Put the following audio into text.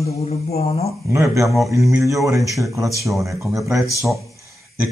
Quello buono. Noi abbiamo il migliore in circolazione come prezzo e